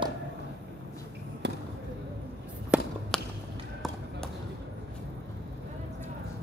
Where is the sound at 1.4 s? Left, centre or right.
Right.